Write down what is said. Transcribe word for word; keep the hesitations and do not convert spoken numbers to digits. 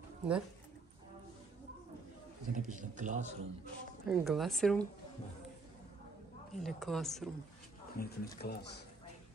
Да? Это написано classroom. Glassroom? Да. Или classroom? Нет, это не класс.